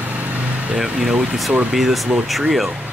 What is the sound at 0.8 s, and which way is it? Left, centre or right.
Speech, centre.